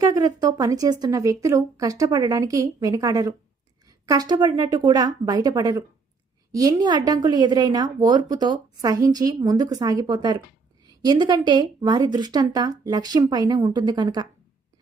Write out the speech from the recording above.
ఏకాగ్రతతో పనిచేస్తున్న వ్యక్తులు కష్టపడడానికి వెనకాడరు. కష్టపడినట్టు కూడా బయటపడరు. ఎన్ని అడ్డంకులు ఎదురైనా ఓర్పుతో సహించి ముందుకు సాగిపోతారు. ఎందుకంటే వారి దృష్టంతా లక్ష్యం పైన ఉంటుంది కనుక.